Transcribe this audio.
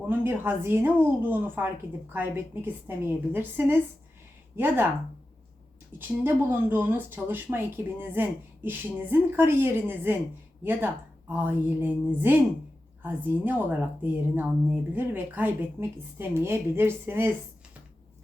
Onun bir hazine olduğunu fark edip kaybetmek istemeyebilirsiniz. Ya da içinde bulunduğunuz çalışma ekibinizin, işinizin, kariyerinizin ya da ailenizin hazine olarak değerini anlayabilir ve kaybetmek istemeyebilirsiniz.